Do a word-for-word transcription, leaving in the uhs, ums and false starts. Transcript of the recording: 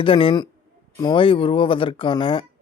மனிதனின் நோய் உருவாவதற்கான.